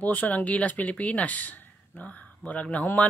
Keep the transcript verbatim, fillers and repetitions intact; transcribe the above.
Puso ng Gilas Pilipinas, no? Murag na human.